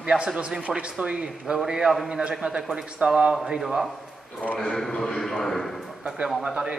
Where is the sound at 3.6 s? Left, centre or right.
Centre.